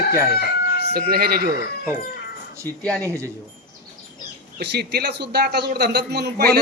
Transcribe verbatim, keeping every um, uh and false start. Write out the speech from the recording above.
आहे. सगळे ह्याच्या जीवावर. हो, शेती आणि ह्याच्या जीवावर. पण शेतीला सुद्धा आता जोडधंदाच म्हणून पाहिलं.